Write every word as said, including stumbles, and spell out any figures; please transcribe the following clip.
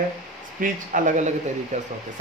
Speech अलग अलग तरीके से होते हैं।